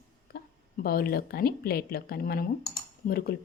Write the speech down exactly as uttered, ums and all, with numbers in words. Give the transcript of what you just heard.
ఒక బౌల్లో కానీ ప్లేట్లో కానీ మనము మురుకులు.